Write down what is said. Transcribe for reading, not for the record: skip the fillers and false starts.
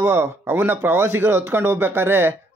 ಅವನ್ನ ಪ್ರವಾಸಿಗರು ಹೊತ್ಕೊಂಡು ಹೋಗ್ಬೇಕಾದ್ರೆ.